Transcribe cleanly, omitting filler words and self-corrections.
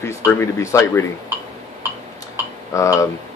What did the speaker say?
Piece for me to be sight reading.